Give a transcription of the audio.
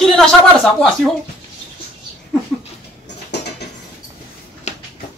Ni na sha ba da saƙo a siyo.